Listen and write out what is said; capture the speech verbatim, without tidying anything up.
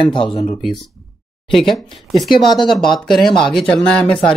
Ten thousand rupees. ठीक है, इसके बाद अगर बात करें, हम आगे चलना है हमें सारी।